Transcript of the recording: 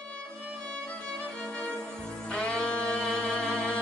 (no speech)